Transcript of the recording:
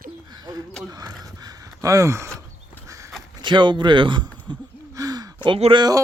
아유, 개 억울해요. 억울해요.